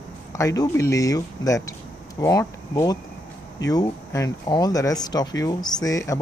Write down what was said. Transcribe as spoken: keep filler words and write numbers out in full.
I do believe that what both you and all the rest of you say about.